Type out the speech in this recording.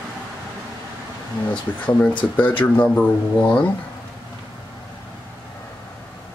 And as we come into bedroom number 1.